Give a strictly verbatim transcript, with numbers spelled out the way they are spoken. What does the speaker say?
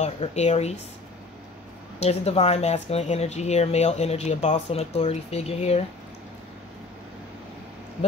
Or Aries. There's a divine masculine energy here, male energy, a boss and authority figure here. But